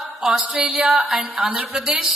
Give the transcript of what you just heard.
Australia and Andhra Pradesh.